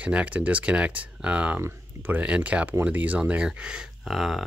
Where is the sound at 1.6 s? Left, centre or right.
Right; by 4.4 s centre.